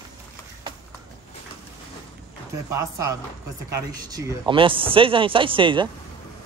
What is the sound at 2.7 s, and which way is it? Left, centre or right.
Speech, centre.